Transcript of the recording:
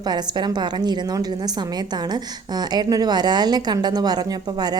പരസ്പരം പറഞ്ഞിരുന്നുകൊണ്ടിരുന്ന സമയത്താണ് ഏട്ടനൊരു വരാലിനെ കണ്ടെന്ന് പറഞ്ഞു. അപ്പോൾ.